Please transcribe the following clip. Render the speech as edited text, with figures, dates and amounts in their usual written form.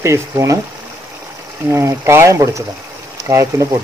Teaspoon കായം പൊടിച്ചതാണ്, കായത്തിന്റെ പൊടി.